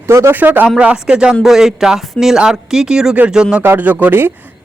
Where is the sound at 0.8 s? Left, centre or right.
Centre.